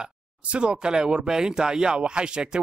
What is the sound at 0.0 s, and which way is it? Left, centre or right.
Speech, right.